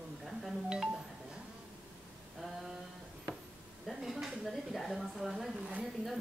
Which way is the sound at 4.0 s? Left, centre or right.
Centre.